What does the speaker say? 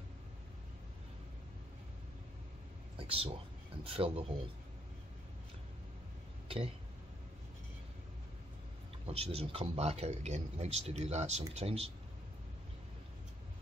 Like so, and fill the hole. Okay. Watch it doesn't come back out again. It likes to do that sometimes.